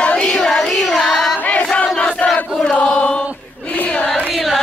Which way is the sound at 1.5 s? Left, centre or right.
Left.